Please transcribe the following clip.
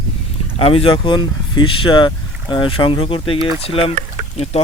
আমি যখন ফিশ সংগ্রহ করতে গিয়েছিলাম।